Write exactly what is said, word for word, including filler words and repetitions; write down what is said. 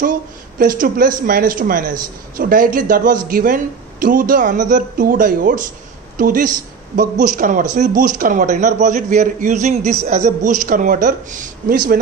To plus to plus, minus to minus. So directly that was given through the another two diodes to this buck boost converter. So this boost converter, in our project we are using this as a boost converter, means when